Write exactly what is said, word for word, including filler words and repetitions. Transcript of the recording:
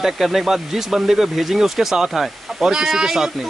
करने के बाद जिस बंदे को भेजेंगे उसके साथ आए और किसी के साथ नहीं।